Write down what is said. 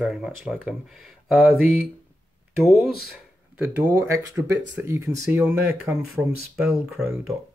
Very much like them. The doors, the door extra bits that you can see on there come from spellcrow.com.